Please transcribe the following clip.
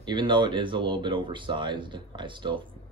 Even though it is a little bit oversized, I still